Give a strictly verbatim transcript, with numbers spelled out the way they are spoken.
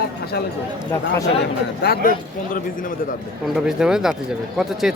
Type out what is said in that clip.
দাঁত ফাঁসা। দাঁত পনেরো বিশ দিনের মধ্যে দাঁত। পনেরো বিশ দিনের মধ্যে দাঁতে যাবে। কত চেয়ে?